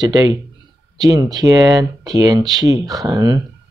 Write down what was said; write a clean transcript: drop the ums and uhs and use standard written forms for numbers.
Today. 今天天气很。